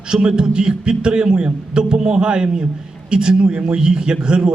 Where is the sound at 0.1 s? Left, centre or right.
Right.